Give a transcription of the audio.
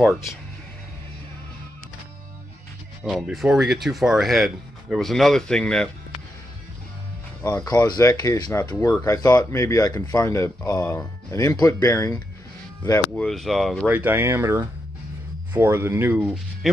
Parts. Oh, before we get too far ahead, there was another thing that caused that case not to work. I thought maybe I can find an input bearing that was the right diameter for the new